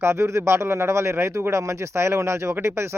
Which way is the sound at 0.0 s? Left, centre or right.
Right.